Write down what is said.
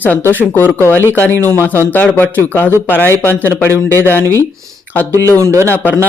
సంతోషం కోరుకోవాలి. కానీ నువ్వు మా సొంత ఆడపడుచు కాదు, పరాయి పంచన పడి ఉండేదానివి, హద్దుల్లో ఉండో నా.